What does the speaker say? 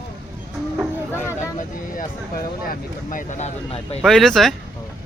मैदान म्हणजे असं पळवले आम्ही, पण मैदान अजून नाही, पहिले. पहिलेच आहे. हो.